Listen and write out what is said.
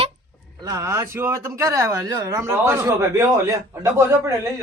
એટલે હા શિવ, હવે તમે ક્યારે આવ્યા? લ્યો, રામ રામ કરો. શિવાભાઈ, બેહો, લે ડબ્બો જો પડે લઈ.